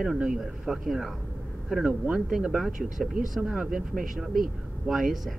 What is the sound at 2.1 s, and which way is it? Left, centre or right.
Speech, centre.